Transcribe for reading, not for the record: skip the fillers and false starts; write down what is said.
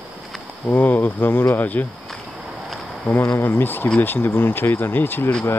Oo, ıhlamur ağacı. Aman aman mis gibi de şimdi bunun çayı da ne içilir be.